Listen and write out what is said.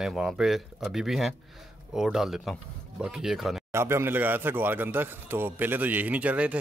वहाँ पे अभी भी हैं और डाल देता हूँ, बाकी ये खाने। यहाँ पे हमने लगाया था ग्वार गंदक, तो पहले तो यही नहीं चल रहे थे।